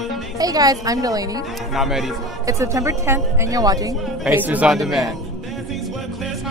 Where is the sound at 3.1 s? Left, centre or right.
Right.